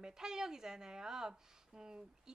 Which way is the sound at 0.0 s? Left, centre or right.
Centre.